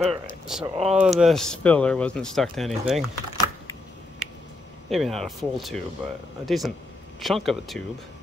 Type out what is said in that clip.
All right, so all of this filler wasn't stuck to anything. Maybe not a full tube, but a decent chunk of a tube.